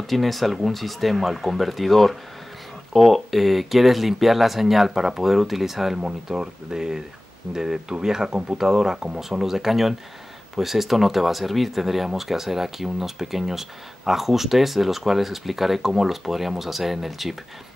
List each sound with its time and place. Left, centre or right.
0.0 s speech: centre